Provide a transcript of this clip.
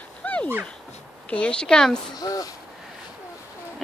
Hi. Okay, here she comes.